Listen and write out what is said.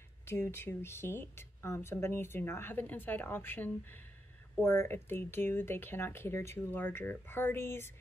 due to heat. Some venues do not have an inside option, or if they do, they cannot cater to larger parties.